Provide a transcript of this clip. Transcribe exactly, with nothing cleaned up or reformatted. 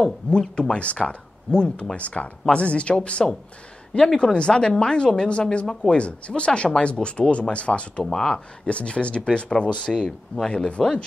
Muito mais cara, muito mais cara. Mas existe a opção. E a micronizada é mais ou menos a mesma coisa. Se você acha mais gostoso, mais fácil tomar, e essa diferença de preço para você não é relevante,